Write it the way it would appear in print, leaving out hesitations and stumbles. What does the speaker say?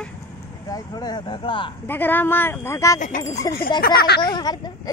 थोड़े है धकड़ा। धकड़ा मार धक्का धकड़ा मार।